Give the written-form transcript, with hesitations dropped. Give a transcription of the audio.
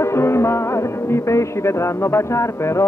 Sul mar i pesci vedranno baciar però.